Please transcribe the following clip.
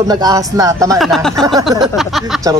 Nag-ahas na, tama na. Charot.